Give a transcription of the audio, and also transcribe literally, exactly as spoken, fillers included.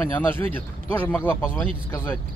Она же видит, тоже могла позвонить и сказать.